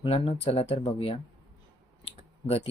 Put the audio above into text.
मुलांनो, चला तर बघूया गती.